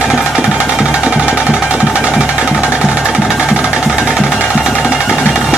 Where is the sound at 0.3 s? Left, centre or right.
Centre.